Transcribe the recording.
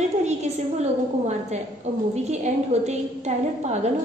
तरीके से वो लोगों को मारता है और मूवी के एंड होते ही टाइलर पागल हो।